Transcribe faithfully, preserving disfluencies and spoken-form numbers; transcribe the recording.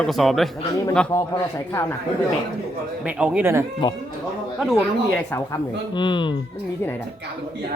กระสอบเลย แล้วตอนนี้มันพอพอเราใส่ข้าวหนักมันเบะเบะออกงี้เลยนะ บอก ก็ดูมันไม่มีอะไรเสาค้ำเลย อืม มันมีที่ไหนได้